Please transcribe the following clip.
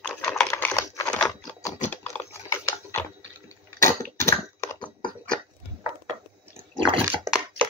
(no speech)